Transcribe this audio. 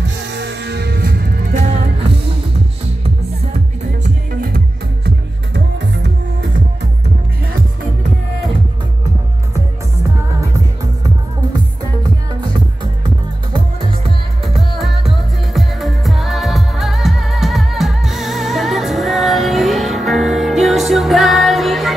Tak już zamknę dzień, noc znów kradnie mnie. Ten smak w ustach wiatr, młodość tak kocha nocy ten tak. Tak naturalni, nieosiągalni.